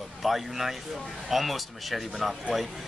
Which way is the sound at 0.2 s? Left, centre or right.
Centre.